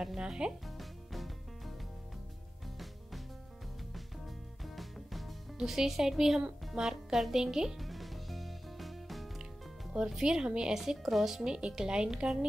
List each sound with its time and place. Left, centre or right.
0.2 s speech: centre
0.7 s music: centre
4.6 s music: centre
6.6 s speech: centre
7.8 s music: centre
9.9 s speech: centre
10.7 s speech: centre
11.4 s speech: centre